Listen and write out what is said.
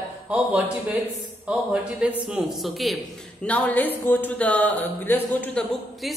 How vertebrates moves. Okay, now let's go to the book. Please.